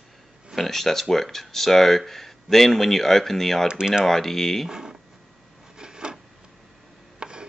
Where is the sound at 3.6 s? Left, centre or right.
Centre.